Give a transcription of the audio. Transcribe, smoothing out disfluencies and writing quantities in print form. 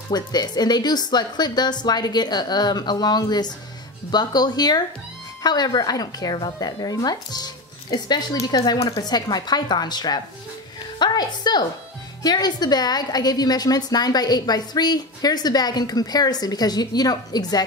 with this. And they do slide, Klitt does slide again along this buckle here. However, I don't care about that very much, especially because I want to protect my python strap. All right, so here is the bag. I gave you measurements 9 by 8 by 3. Here's the bag in comparison because you don't